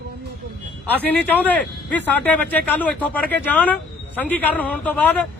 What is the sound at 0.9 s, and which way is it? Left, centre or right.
A man's voice, centre.